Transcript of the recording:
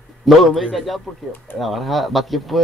No, no me diga ya porque la barra va tiempo.